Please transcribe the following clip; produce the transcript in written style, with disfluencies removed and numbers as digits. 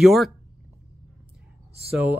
York. So